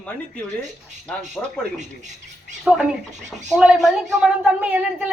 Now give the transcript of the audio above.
மன்னித்து விடு, நான் புறப்படுகின்றேன். சுவாமி, உங்களை மன்னிக்கும் மனம் தன்மை என்னிடத்தில்.